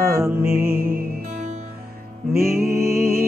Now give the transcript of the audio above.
Mi.